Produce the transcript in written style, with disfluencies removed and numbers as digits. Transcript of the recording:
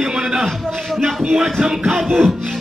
Mwanadamu na kumwacha mkavu.